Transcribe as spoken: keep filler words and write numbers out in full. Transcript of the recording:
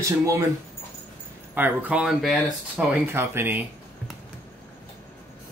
Woman. All right, we're calling Banis Towing Company.